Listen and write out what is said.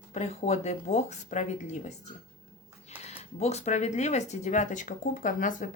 Приходить Бог справедливості. Бог справедливості, дев'яточка кубка в нас.